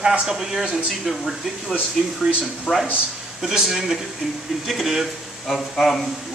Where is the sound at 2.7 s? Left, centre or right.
Right.